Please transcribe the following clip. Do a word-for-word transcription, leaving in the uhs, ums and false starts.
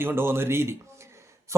കൊണ്ടുപോകുന്ന ഒരു രീതി.